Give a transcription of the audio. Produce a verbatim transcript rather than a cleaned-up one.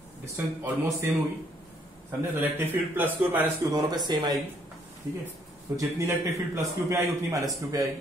Distance almost same होगी, समझे? तो electric field plus Q और माइनस क्यू दोनों पे सेम आएगी, ठीक है। तो जितनी electric field plus Q पे आएगी उतनी माइनस क्यू पे आएगी।